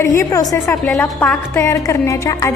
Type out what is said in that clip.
तर ही प्रोसेस आपल्याला पाक तयार करण्याच्या आधी.